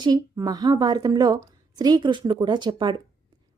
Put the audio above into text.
మహాభారతంలో శ్రీకృష్ణుడు కూడా చెప్పాడు.